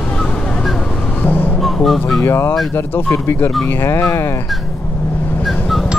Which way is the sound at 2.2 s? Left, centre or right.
Left.